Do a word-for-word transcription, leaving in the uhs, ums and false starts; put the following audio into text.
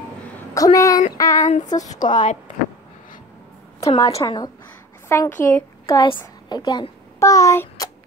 Comment and subscribe to my channel. Thank you guys again. Bye.